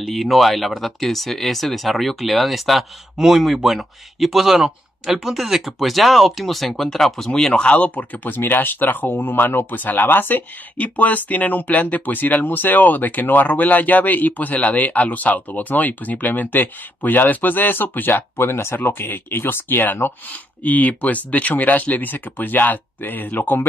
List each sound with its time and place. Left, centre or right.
0.0 s speech: centre; by 10.4 s left
10.8 s speech: left
20.6 s speech: left